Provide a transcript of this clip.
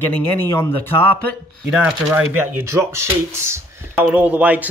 Getting any on the carpet. You don't have to worry about your drop sheets going all the way to